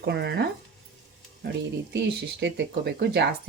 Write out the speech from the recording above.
ಕೊಳ್ಳೋಣ. ನೋಡಿ, ಈ ರೀತಿ ಇಷ್ಟಿಷ್ಟೇ ತೆಕ್ಕೋಬೇಕು, ಜಾಸ್ತಿ.